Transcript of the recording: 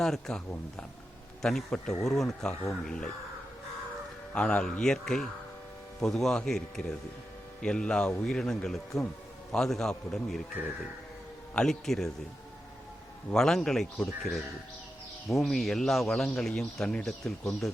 எல்லாருக்காகவும் தான், தனிப்பட்ட ஒருவனுக்காகவும் இல்லை. ஆனால் இயற்கை பொதுவாக இருக்கிறது. எல்லா உயிரினங்களுக்கும் பாதுகாப்புடன் இருக்கிறது, அளிக்கிறது, வளங்களை கொடுக்கிறது. பூமி எல்லா வளங்களையும் தன்னிடத்தில் கொண்டு.